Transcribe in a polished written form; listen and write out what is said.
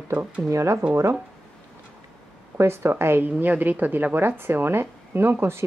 Il mio lavoro, questo è il mio dritto di lavorazione, non considero.